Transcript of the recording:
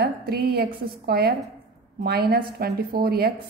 3x square minus 24x.